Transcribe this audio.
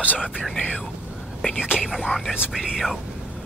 Also, if you're new and you came along this video,